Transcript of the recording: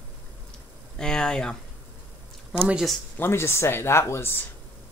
Yeah. Let me just say that was.